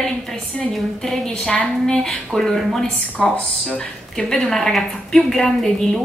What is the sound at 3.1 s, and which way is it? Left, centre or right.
Speech, left.